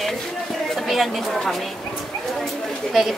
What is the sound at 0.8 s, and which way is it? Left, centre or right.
Speech, centre.